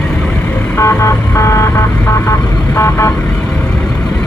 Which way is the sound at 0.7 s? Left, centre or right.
Left.